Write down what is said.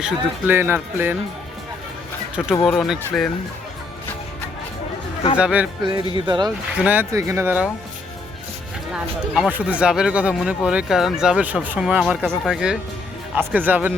শুধু প্লেন আর প্লেন, ছোট বড় অনেক প্লেন। তো জাবের এদিকে দাঁড়াও, জুনায়েদ এখানে দাঁড়াও। আমার শুধু জাবের কথা মনে পড়ে, কারণ জাবের সবসময় আমার কাছে থাকে। আজকে জাবের।